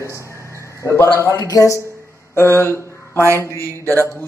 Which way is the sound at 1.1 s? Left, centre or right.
Left.